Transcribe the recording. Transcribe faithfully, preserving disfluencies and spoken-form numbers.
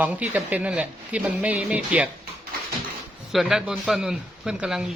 ของที่จำเป็นนั่นแหละ ที่มันไม่ไม่เปียก ส่วนด้านบนก็นุนเพื่อนกำลัง